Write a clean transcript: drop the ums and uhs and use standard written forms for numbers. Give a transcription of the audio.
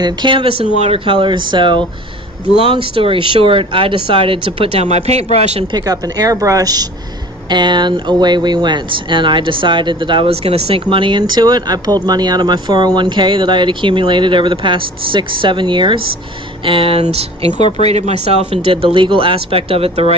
Canvas and watercolors. So long story short, I decided to put down my paintbrush and pick up an airbrush, and away we went. And I decided that I was going to sink money into it. I pulled money out of my 401k that I had accumulated over the past 6-7 years and incorporated myself and did the legal aspect of it the right